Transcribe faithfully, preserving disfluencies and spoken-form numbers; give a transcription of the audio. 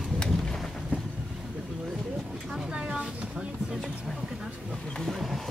反対側の信越線がちっぽけだ。